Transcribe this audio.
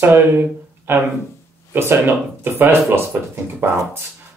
So, you're certainly not the first philosopher to think about